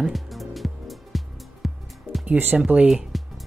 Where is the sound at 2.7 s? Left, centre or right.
Right.